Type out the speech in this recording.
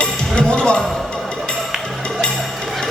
ഒരു 3 പറഞ്ഞു.